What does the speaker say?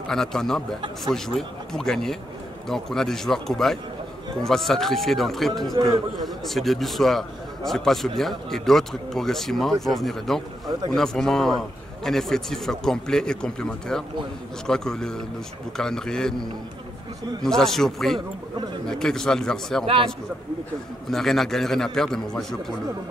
En attendant, il faut jouer pour gagner. Donc on a des joueurs cobayes qu'on va sacrifier d'entrée pour que ce début se passe bien et d'autres progressivement vont venir. Et donc on a vraiment un effectif complet et complémentaire. Je crois que le calendrier nous a surpris, mais quel que soit l'adversaire, on pense qu'on n'a rien à gagner, rien à perdre, mais on va jouer pour le.